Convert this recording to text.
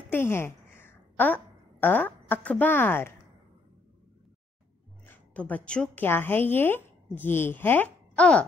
हैं। अ अखबार। तो बच्चों क्या है ये? ये है अ।